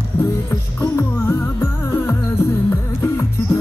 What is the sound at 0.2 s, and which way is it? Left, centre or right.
Music, left.